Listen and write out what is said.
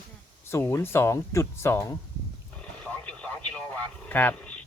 02.2 2.2 กิโลวัตต์ ครับ